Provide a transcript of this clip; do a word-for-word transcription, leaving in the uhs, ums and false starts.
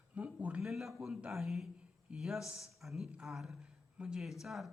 मग उरलेला कोणता आहे? यस आणि आर. म्हणजे याचा अर्थ.